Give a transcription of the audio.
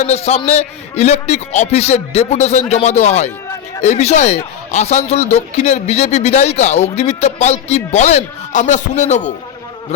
সামনে ইলেকট্রিক অফিসে ডেপুটেশন জমা দেওয়া হয়। এই বিষয়ে আসানসোল দক্ষিণের বিজেপি বিধায়িকা অগ্নিমিত্রা পাল কি বলেন, আমরা শুনে নেব।